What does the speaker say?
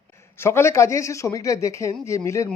সকালে কাজে এসে শ্রমিকরা দেখেন যে মিলের